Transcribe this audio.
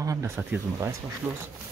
Das hat hier so einen Reißverschluss.